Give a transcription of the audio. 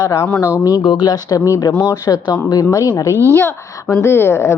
ராமநவமி, கோகுலாஷ்டமி, பிரம்மோற்சவம், இது மாதிரி நிறையா வந்து.